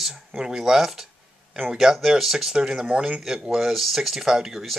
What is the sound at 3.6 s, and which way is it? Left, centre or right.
Speech, centre.